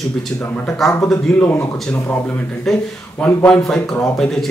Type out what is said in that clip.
చూపించింది అనమాట. కాకపోతే దీనిలో ఉన్న ఒక చిన్న ప్రాబ్లం ఏంటంటే 1.5 క్రాప్ అయితే.